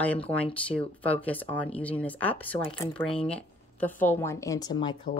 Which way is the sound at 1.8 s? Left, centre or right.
Centre.